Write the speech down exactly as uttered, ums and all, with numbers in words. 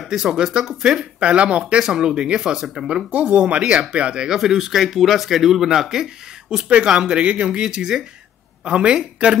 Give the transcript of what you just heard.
इकतीस अगस्त तक। फिर पहला मॉक टेस्ट हम लोग देंगे फर्स्ट सितंबर को, वो हमारी ऐप पे आ जाएगा। फिर उसका एक पूरा स्केड्यूल बना के उस पर काम करेंगे, क्योंकि ये चीज़ें हमें करनी।